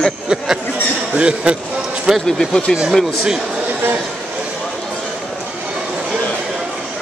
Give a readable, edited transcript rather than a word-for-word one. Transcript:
Yeah, especially if they put you in the middle seat.